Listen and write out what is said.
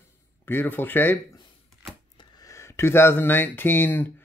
Beautiful shape. 2019